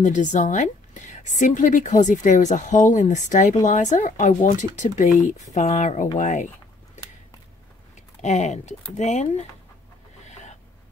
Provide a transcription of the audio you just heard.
The design, simply because if there is a hole in the stabilizer, I want it to be far away. And then